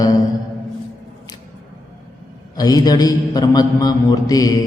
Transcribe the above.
5 ಅಡಿ ಪರಮಾತ್ಮ ಮೂರ್ತಿ.